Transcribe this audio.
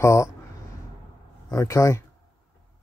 Part. Okay.